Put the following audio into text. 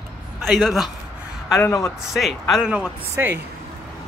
I don't know. I don't know what to say. I don't know what to say.